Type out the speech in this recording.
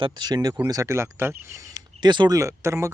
शेंडे खोडणीसाठी लागतात. ते सोडलं तर मग.